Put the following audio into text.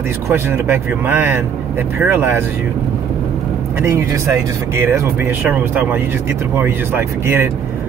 These questions in the back of your mind that paralyzes you. And then you just say, just forget it. That's what Ben Sherman was talking about. You just get to the point where you just like, forget it.